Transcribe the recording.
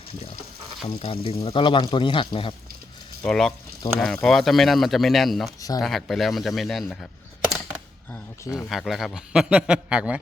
เดี๋ยวทำการดึงแล้วก็ระวังตัวนี้หักนะครับ ตัวล็อก ตัวล็อก เพราะว่าถ้าไม่นั่นมันจะไม่แน่นเนาะ ใช่ ถ้าหักไปแล้วมันจะไม่แน่นนะครับ โอเค หักแล้วครับ หักไหม